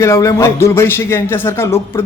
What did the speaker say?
लावल्यामुळे अब्दुलभाई शेख यांच्यासारखा लोकप्रतिनिधी.